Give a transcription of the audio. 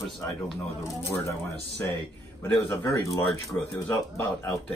I don't know the word I want to say, but it was a very large growth. It was about out to